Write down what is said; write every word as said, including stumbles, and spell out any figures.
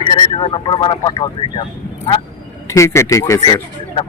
करायचा, त्याचा नंबर मला पाठवा, विचार हा. ठीक आहे, ठीक आहे सर. तिथला.